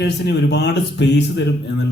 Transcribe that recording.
ഒരുപാട് സ്പേസ് തരും എന്നുള്ള.